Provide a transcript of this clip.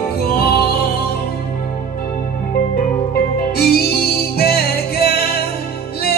Kan. Ìgbẹ́kẹ̀lé.